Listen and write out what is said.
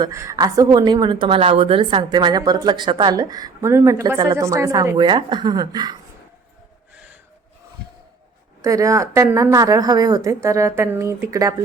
असं होऊ नये म्हणून तुम्हाला अगोदरच सांगते, माझ्या परत लक्षात आलं म्हणून म्हटलं चला तुम्हाला सांगूया. तर त्यांना नारळ हवे होते, तर त्यांनी तिकडे आपल्या.